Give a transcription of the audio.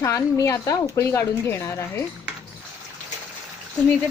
छान मी आता उकळी काढून घेणार आहे. तुम्ही इथे